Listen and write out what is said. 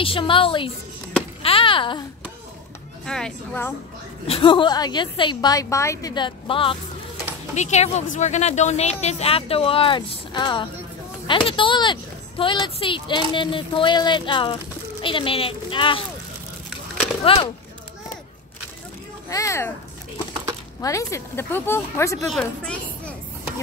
Shamolies. Ah. All right, well, I guess say bye-bye to that box. Be careful because we're gonna donate this afterwards. That's a toilet seat, and then the toilet. Oh, wait a minute. Ah. Whoa. Oh. What is it? The poo-poo? Where's the poo-poo?